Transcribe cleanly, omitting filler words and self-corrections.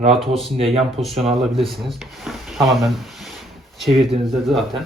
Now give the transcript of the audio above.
Rahat olsun diye yan pozisyona alabilirsiniz. Tamamen çevirdiğinizde zaten.